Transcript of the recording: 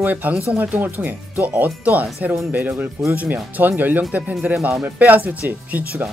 방송 활동을 통해 또 어떠한 새로운 매력을 보여주며 전 연령대 팬들의 마음을 빼앗을지 귀추가